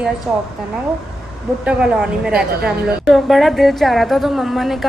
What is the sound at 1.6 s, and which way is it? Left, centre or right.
A woman's voice, centre.